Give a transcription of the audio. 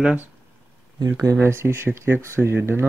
Ir kai mes jį šiek tiek sujudinam,